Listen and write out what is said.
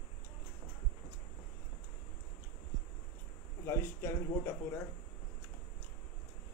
Guys challenge बहुत tough हो रहा है।